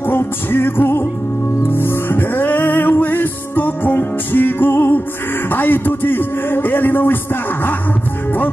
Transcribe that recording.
Contigo, eu estou contigo. Aí tu diz, ele não está. Quando